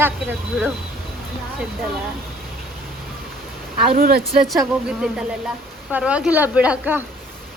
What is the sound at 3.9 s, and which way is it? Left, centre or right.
Speech, right.